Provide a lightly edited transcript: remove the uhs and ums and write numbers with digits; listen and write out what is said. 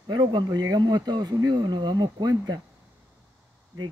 Pero cuando llegamos a Estados Unidos nos damos cuenta de